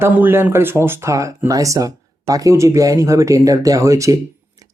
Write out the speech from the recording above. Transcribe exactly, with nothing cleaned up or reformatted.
মূল্যায়নকারী সংস্থা নাইসা, তাকেও যে বেআইনিভাবে টেন্ডার দেওয়া হয়েছে।